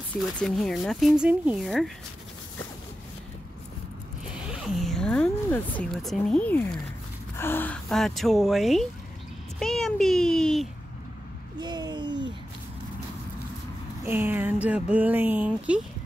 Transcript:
Let's see what's in here. Nothing's in here. And let's see what's in here. A toy. It's Bambi. Yay. And a blankie.